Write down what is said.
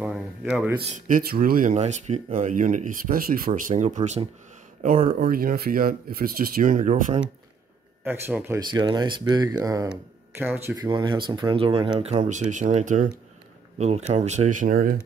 Yeah, but it's really a nice unit, especially for a single person, or you know, if it's just you and your girlfriend, excellent place. You got a nice big couch if you want to have some friends over and have a conversation right there, little conversation area.